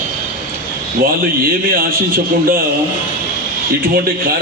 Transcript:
వాళ్ళు ఏమీ ఆశించకుండా ఇటువంటి.